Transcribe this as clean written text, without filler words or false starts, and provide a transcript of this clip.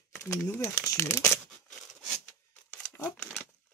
Une ouverture. Hop.